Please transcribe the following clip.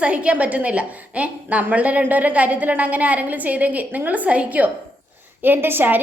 സഹിക്കാൻ പറ്റുന്നില്ല. നമ്മളുടെ രണ്ടുപേരുടെ കാര്യത്തിലാണ് അങ്ങനെ ആരെങ്കിലും ചെയ്തെങ്കിൽ നിങ്ങൾ സഹിക്കുമോ? എന്റെ ശാരി.